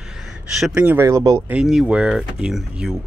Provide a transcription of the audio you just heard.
Shipping available anywhere in